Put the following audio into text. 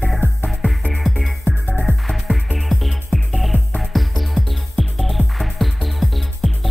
(no speech)